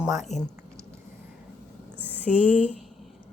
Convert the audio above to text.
Kumain. Si.